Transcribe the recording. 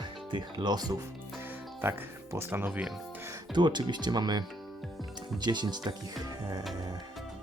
tych losów. Tak postanowiłem. Tu oczywiście mamy 10 takich.